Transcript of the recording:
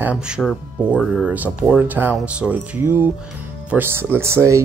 Hampshire border. It's a border town, so if you, let's say